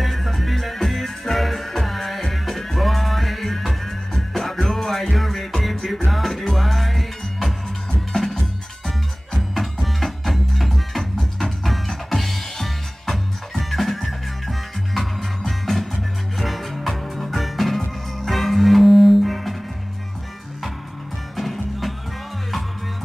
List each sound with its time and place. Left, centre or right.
0.0 s music: centre
8.1 s music: left
8.8 s music: centre
11.1 s music: centre
21.4 s music: centre